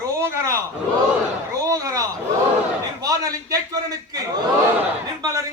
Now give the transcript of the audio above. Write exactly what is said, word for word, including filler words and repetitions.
ரோகரா ரோகரா. நிர்வாணலிங்கேஸ்வரனுக்கு, நிர்மல.